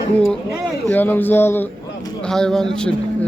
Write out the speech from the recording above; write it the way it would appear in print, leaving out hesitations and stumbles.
Bu yanımıza alı hayvan için.